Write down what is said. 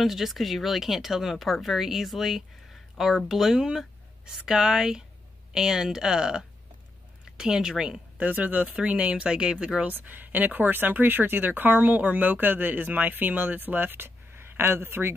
Just because you really can't tell them apart very easily, are Bloom, Sky, and Tangerine. Those are the three names I gave the girls. And of course, I'm pretty sure it's either Caramel or Mocha that is my female that's left out of the three.